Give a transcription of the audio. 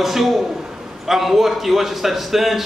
O seu amor que hoje está distante.